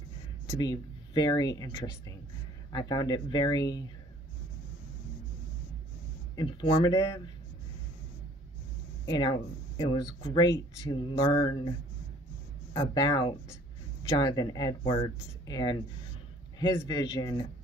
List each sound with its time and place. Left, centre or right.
0.5 s speech: centre
6.3 s speech: centre
9.0 s speech: centre
12.7 s speech: centre